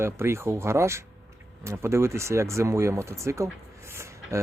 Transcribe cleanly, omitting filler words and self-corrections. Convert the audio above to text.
Приїхав в гараж подивитися, як зимує мотоцикл.